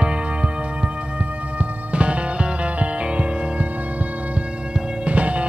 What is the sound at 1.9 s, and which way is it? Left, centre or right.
Music, right.